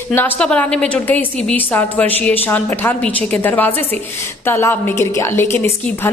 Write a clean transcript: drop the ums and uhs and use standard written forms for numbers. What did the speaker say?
नाश्ता बनाने में जुट गई। इसी बीच 7 वर्षीय शान पठान पीछे के दरवाजे से तालाब में गिर गया, लेकिन इसकी।